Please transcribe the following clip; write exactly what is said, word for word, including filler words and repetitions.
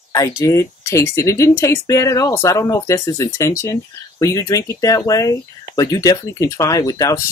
I did taste it. It didn't taste bad at all. So I don't know if that's his intention for you to drink it that way, but you definitely can try it without.